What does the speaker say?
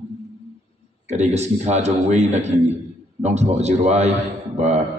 Ka dei ka sngi kha jong uwei na ki nongthoh jingrwai ba.